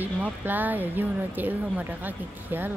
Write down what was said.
Mob plab yuav yug no ces wb ho mam rov qab khiav khiav.